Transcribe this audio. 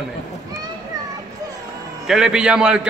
¿Qué le pillamos al